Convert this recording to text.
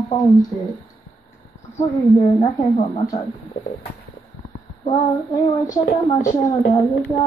Phone's dead. Completely dead, and I can't find my charger. Well, anyway, check out my channel, guys. If y'all